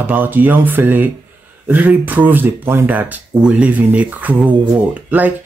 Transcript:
About Young Phee really proves the point that we live in a cruel world. Like,